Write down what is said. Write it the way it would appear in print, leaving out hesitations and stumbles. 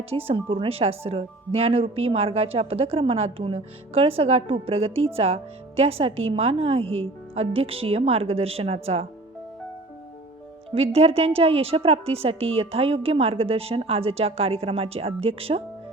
संपूर्ण शास्त्र. ज्ञानरूपी मार्गाच्या पदक्रमणातून कळस गाठू प्रगतीचा, त्यासाठी मान आहे अध्यक्षीय मार्गदर्शनाचा. विद्यार्थ्यांच्या यशप्राप्तीसाठी यथायोग्य मार्गदर्शन आजच्या कार्यक्रमाचे अध्यक्ष.